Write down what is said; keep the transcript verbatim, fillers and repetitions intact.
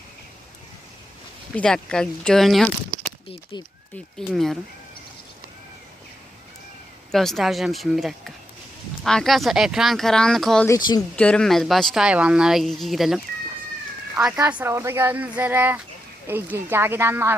Bir dakika, görünüyor. Bir, bir, bir, bilmiyorum. Göstereceğim şimdi, bir dakika. Arkadaşlar, ekran karanlık olduğu için görünmedi. Başka hayvanlara gidelim. Arkadaşlar, orada gördüğünüz üzere e, gergedanlar.